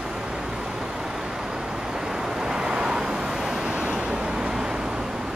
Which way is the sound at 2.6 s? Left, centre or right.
Centre.